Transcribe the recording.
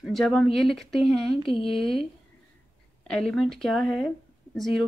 जब हम ये लिखते हैं कि ये एलिमेंट क्या है, ज़ीरो।